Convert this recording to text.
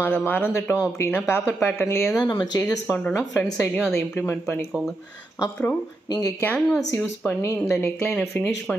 அதை மறந்துட்டோம் அப்படின்னா பேப்பர் பேட்டர்ன்லேயே தான் நம்ம சேஞ்சஸ் பண்ணுறோன்னா ஃப்ரண்ட் சைடையும் அதை இம்ப்ளிமெண்ட் பண்ணிக்கோங்க. அப்புறம் நீங்கள் கேன்வாஸ் யூஸ் பண்ணி இந்த நெக்லைனை ஃபினிஷ் பண்ணி.